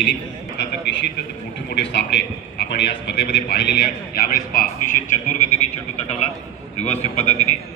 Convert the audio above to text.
तर निश्चितच मोठे मोठे सामने आपण या स्पर्धेमध्ये पाहिलेले आहेत. यावेळेस पहा, अतिशय चतुर गतीने चेंडू तटवला रिव्हर्स पद्धतीने.